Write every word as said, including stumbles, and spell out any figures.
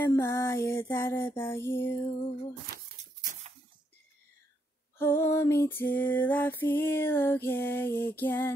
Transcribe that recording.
Admire that about you. Hold me till I feel okay again.